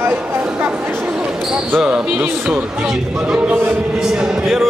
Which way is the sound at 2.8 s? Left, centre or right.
Centre.